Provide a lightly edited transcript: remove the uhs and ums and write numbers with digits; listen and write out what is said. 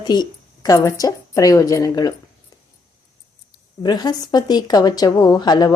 ಕವಚ ಪ್ರಯೋಜನಗಳು. ಬೃಹಸ್ಪತಿ ಕವಚವು ಹಲವಾರು.